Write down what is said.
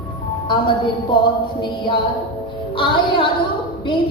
আমাদের পথ নেই আর, আয় আরো।